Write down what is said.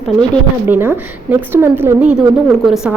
பண்ணிட்டீங்க அப்படின்னா நெக்ஸ்ட் மந்த்லேருந்து இது வந்து உங்களுக்கு ஒரு